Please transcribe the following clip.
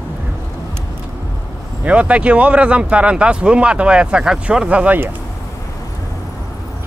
И вот таким образом тарантас выматывается, как черт за заезд.